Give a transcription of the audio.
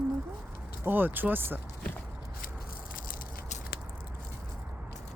어, 주웠어.